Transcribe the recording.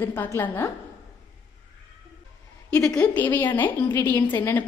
பார்க்கலாங்க. இதுக்கு தேவையான இன்க்ரீடியன்ட்ஸ் என்னென்னு.